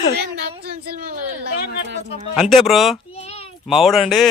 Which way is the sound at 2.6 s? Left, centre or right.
Centre.